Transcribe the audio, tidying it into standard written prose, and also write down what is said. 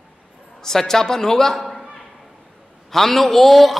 सच्चापन होगा। हमने वो।